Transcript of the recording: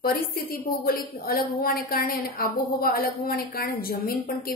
પરિસ્થિતિ ભૌગોલિક અલગ હોવાને કારણે અને આબોહવા અલગ હોવાને કારણે જમીન પણ કેવી